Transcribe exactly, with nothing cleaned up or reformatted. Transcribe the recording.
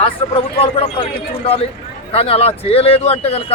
రాష్ట్ర ప్రభుత్వాలు కూడా ప్రకటించి ఉండాలి. కానీ అలా చేయలేదు అంటే కనుక.